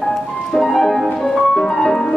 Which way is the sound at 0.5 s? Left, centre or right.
Centre.